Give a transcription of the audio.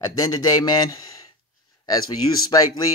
At the end of the day, man, as for you, Spike Lee,